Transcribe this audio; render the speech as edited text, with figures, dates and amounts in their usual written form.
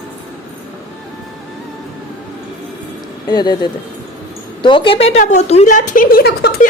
দে দে দে দে। তোকে পেটাবো, তুই লাঠি নিয়ে কোথায়?